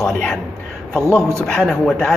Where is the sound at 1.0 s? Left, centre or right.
Right.